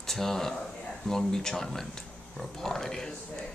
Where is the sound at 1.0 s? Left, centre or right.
Centre.